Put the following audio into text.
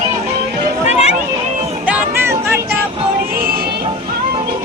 ডানা কাটা পড়ি।